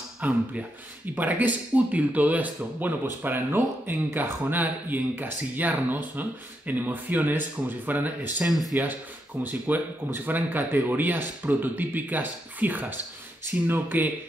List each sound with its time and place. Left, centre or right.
0.2 s speech: right
8.5 s speech: centre
9.4 s speech: right